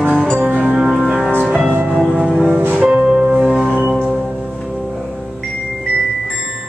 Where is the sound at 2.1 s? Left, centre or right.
Centre.